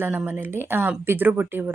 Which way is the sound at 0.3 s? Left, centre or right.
Right.